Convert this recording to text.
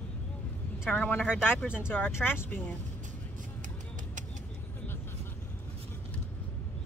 Turn one of her diapers into our trash bin.